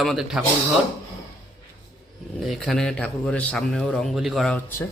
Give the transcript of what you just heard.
আমাদের ঠাকুর ঘর, এখানে ঠাকুর ঘরের সামনেও রঙ্গোলি করা হচ্ছে।